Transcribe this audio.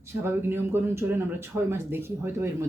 স্বাভাবিক নিয়মকানুন চলেন আমরা 6 মাস দেখি, হয়তো এর মধ্যে।